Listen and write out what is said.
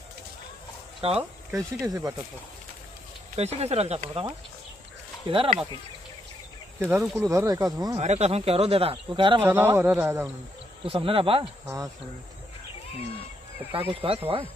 का हो? कैसे कैसे बाटत हो? कैसे कैसे रह जाता बतावा, किधर रहा तू? किधर कुल उधर रह का हुआ। अरे कसम क्या रो देता तू क्या रहा? चला और रहा था उन्होंने। तू सामने रहा बा? हाँ सामने। तो का कुछ कहा था?